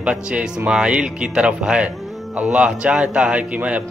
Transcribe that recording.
बच्चे इस्माइल की तरफ है। अल्लाह चाहता है कि मैं।